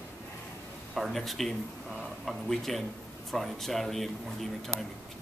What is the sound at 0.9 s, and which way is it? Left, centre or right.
Speech, centre.